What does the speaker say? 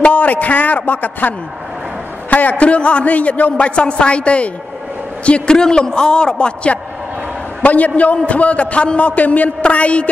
បរិខារបស់កឋិន។ ហើយអាគ្រឿងអស់នេះ ញាតិញោមមិនបាច់សង្ស័យទេ ជាគ្រឿងលម្អរបស់ចិត្ត។ បើញាតិញោមធ្វើកឋិនមក គេមានត្រៃ។